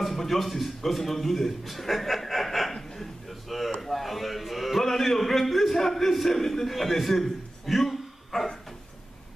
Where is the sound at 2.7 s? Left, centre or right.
Centre.